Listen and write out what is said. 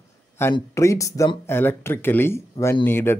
and treats them electrically when needed.